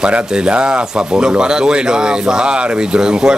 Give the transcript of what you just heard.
Parate de la AFA, por los duelos de los árbitros.